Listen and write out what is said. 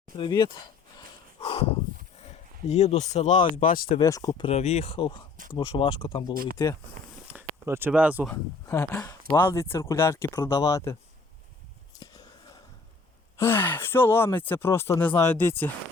Привіт. Їду з села, ось бачите, вишку переїхав, тому що важко там було йти. Коротше, везу вал від циркулярки продавати. Все ломиться, просто не знаю, диці.